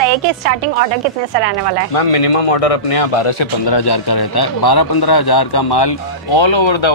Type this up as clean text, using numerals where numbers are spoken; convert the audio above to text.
कि starting order कितने से रहने वाला है? Ma'am minimum order अपने यहाँ 12 से 15 हज़ार का रहता है। 12-15 हज़ार का माल all over the